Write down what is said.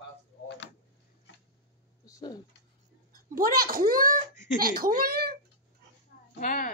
What's up? Boy, that corner? That corner? Huh?